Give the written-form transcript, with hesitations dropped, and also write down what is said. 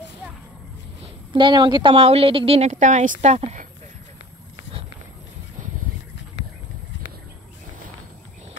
Hindi naman kita mauli, digdi na kita ma-star.